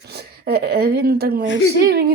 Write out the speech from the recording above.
Він так має шию, мені.